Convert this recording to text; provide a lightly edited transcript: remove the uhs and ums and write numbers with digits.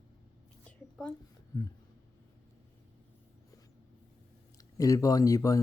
7번? 1번, 2번,